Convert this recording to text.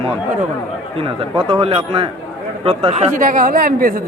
মন 3000। কত হলে আপনার প্রত্যাশা? 80 টাকা হলে আমি বেঁচে।